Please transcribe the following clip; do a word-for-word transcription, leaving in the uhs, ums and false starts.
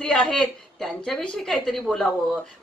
आहेत त्यांच्याविषयी काहीतरी बोलावं.